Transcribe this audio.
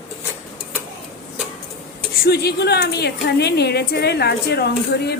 সুজিগুলো আমি এখানে নেড়ে চেড়ে লালচে রং ধরিয়ে।